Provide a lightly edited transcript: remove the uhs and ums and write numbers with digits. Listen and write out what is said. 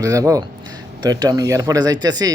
যাব। তো একটু আমি এয়ারপোর্টে যাইতেছি।